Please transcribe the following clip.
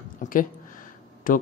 Okay, to